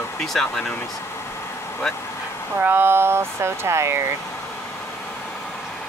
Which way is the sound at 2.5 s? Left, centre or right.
Right.